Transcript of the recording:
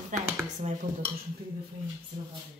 Stai un pic să mai pun totuși un pic de făină, să nu fac.